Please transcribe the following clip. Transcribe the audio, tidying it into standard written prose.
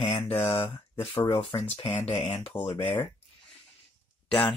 Panda, the FurReal Friends Panda and Polar Bear. Down